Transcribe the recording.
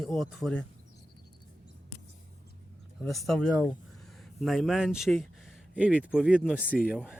Отвори. Виставляв найменший і відповідно сіяв.